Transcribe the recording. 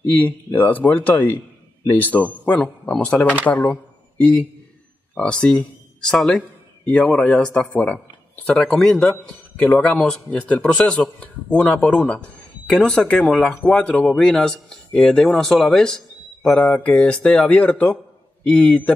Y le das vuelta y listo. Bueno, vamos a levantarlo y así sale y ahora ya está fuera. Se recomienda que lo hagamos el proceso una por una, que no saquemos las cuatro bobinas de una sola vez para que esté abierto y te